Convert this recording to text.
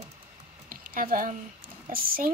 Have a sink.